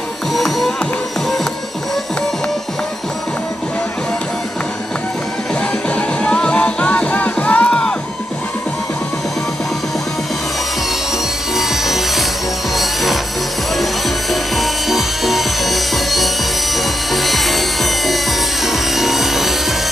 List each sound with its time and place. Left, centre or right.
0.3 s music: centre
5.9 s music: centre
11.5 s wood: centre
12.7 s music: centre
14.3 s music: centre